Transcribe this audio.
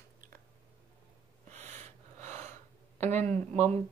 And then Mum